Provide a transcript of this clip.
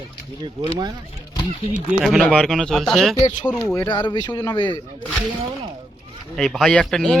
এখনো বার করানো চলছে। পেট সরু, এটা আরো বেশি ওজন হবে। এই ভাই একটা নিয়ে।